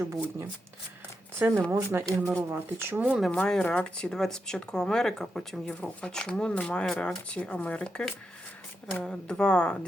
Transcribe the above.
Будні. Це не можна ігнорувати. Чому немає реакції? Давайте спочатку Америка, потім Європа. Чому немає реакції Америки? Два.